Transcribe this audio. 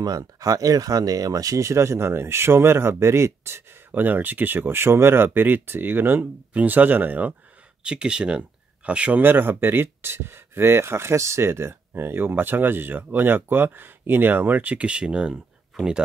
האל הנאמן 신실하신 하나님, שומר הברית 언약을 지키시고, שומר הברית 이거는 분사잖아요. 지키시는, השומר הברית והחסד, 이거 마찬가지죠. 언약과 인애함을 지키시는 분이다.